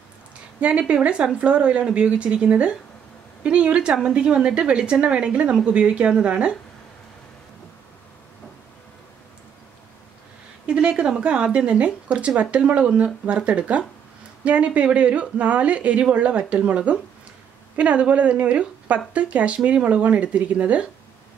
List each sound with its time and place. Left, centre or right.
0.6 s a woman's voice: right
10.7 s a woman's voice: right